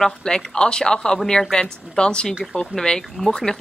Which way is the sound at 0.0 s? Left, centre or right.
Centre.